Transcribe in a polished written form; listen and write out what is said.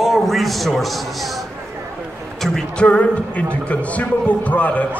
All resources to be turned into consumable products.